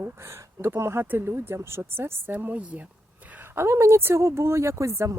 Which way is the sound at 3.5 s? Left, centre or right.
Right.